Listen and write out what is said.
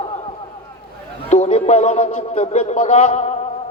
दोन्ही पैलवानांची तब्येत बघा.